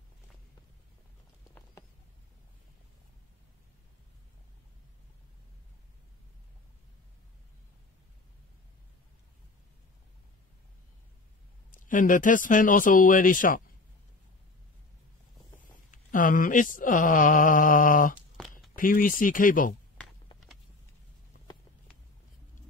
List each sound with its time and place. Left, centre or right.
11.7 s speech: left
15.9 s speech: left